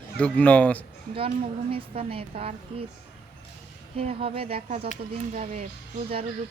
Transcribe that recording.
Dugno. জন্মভূমি স্থানে তার কি হে হবে দেখা যতদিন যাবে। পূজার।